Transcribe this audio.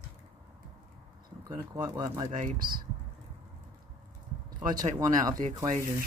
It's not going to quite work, my babes. If I take one out of the equation,